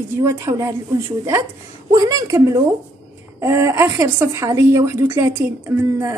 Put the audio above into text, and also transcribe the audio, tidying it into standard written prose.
فيديوهات حول هذه الأنشودات. وهنا نكملوا آخر صفحة اللي هي 31 من.